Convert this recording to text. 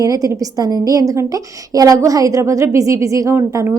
నేనే తినిపిస్తానండి. ఎందుకంటే ఎలాగో హైదరాబాద్లో బిజీ బిజీగా ఉంటాను.